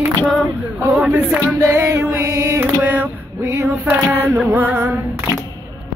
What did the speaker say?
Hoping someday we will find the one.